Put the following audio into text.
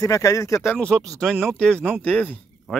Você me acredita que até nos outros grandes não teve, não teve. Olha.